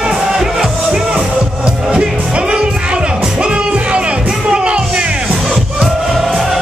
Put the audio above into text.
Come on, come on. A little louder, a little louder. Come on now.